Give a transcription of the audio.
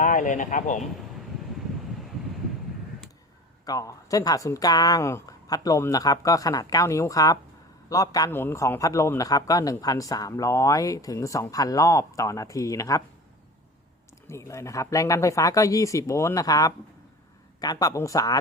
ได้เลยนะครับผม ก็เส้นผ่าศูนย์กลางพัดลมนะครับ ก็ขนาด 9 นิ้วครับ รอบการหมุนของพัดลมนะครับ ก็ 1,300 ถึง 2,000 รอบต่อนาทีนะครับ นี่เลยนะครับ แรงดันไฟฟ้าก็ 20 โวลต์นะครับ การปรับองศา